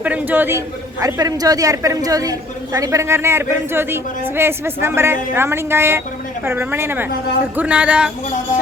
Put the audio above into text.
அருட்பெரும் ஜோதி, அருட்பெரும் ஜோதி, அருட்பெரும் ஜோதி, தனிப்பெருங்கருணை அருட்பெரும் ஜோதி, சிவே சிவ சிதம்பர ராமலிங்காய பரபிரம்மணே நம. சத்குருநாதா.